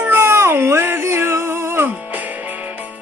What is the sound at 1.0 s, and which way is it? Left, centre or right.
Music, right.